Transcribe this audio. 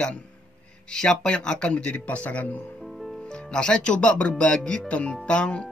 Siapa yang akan menjadi pasanganmu. Nah, saya coba berbagi tentang